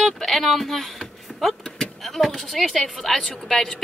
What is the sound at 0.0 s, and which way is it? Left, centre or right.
Speech, centre.